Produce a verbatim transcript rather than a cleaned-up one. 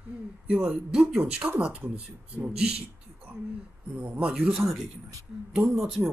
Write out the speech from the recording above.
要は仏教に近くなってくるんですよ。その慈悲っていうか、うん、まあ許さなきゃいけない。どんな罪を